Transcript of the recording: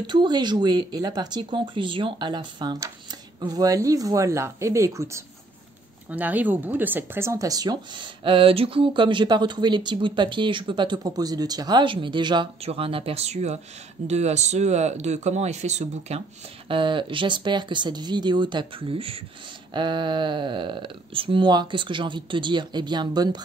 Tour est joué et la partie conclusion à la fin. Voilà, voilà. Eh bien écoute, on arrive au bout de cette présentation. Du coup, comme je n'ai pas retrouvé les petits bouts de papier, je ne peux pas te proposer de tirage, mais déjà, tu auras un aperçu de comment est fait ce bouquin. J'espère que cette vidéo t'a plu. Moi, qu'est-ce que j'ai envie de te dire? Eh bien, bonne